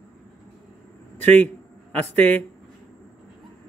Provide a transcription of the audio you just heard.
3, আস্তে।